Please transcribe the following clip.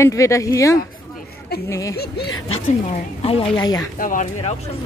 Entweder hier. Nee, warte mal. Ah, ja. Da waren wir auch schon.